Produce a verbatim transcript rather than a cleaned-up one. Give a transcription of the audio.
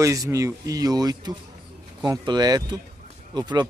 dois mil e oito, completo. O